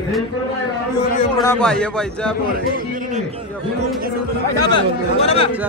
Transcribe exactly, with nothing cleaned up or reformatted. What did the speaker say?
यो भी अपना भाई है भाई, जय बोले।